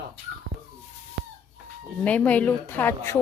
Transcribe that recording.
Kuv me muaj ib lub thaj tshuaj.